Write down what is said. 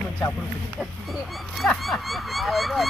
Mun cakurkuɗi.